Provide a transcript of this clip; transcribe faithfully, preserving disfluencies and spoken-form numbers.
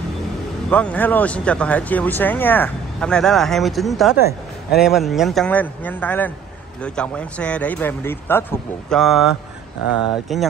Vâng, hello, xin chào toàn thể chị em buổi sáng nha. Hôm nay đã là hai mươi chín Tết rồi. Anh em mình nhanh chân lên, nhanh tay lên, lựa chọn một em xe để về mình đi Tết phục vụ cho à, cái nhân.